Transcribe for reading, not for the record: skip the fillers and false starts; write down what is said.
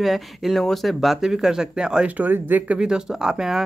है इन लोगों से बातें भी कर सकते हैं और स्टोरी देख कर भी दोस्तों आप यहाँ।